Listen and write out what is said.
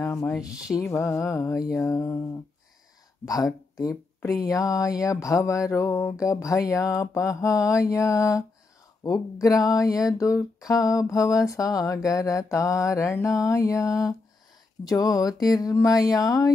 नमः शिवाय. भक्तिप्रियाय भवरोगभयापहाय उग्राय दुःखभवसागरतारणाय ज्योतिर्मयाय.